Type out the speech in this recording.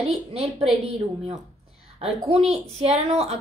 Nel prediluvio. Alcuni si erano